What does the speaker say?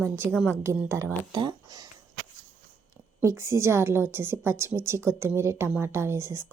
మంచిగా మగ్గిన తర్వాత మిక్సీ జార్లో వచ్చేసి పచ్చిమిర్చి, కొత్తిమీర, టమాటా వేసేసుకో.